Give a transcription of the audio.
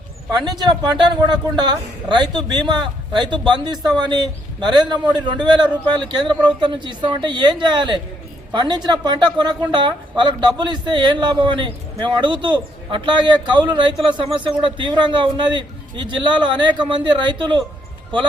పండించిన పంటను కొనకుండా రైతు బీమా, రైతు బంధిస్తామని నరేంద్ర మోడీ 2000 రూపాయలు కేంద్ర ప్రభుత్వం నుంచి ఇస్తామంటే ఏం చేయాలి? పండించిన పంట కొనకుండా వాళ్ళకు డబ్బులు ఇస్తే ఏం లాభం అని మేము అడుగుతూ, అట్లాగే కౌలు రైతుల సమస్య కూడా తీవ్రంగా ఉన్నది. ఈ జిల్లాలో అనేక మంది రైతులు పొల